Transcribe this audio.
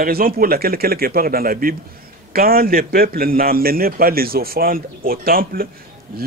Raison pour laquelle, quelque part dans la Bible, quand le peuple n'amenait pas les offrandes au temple,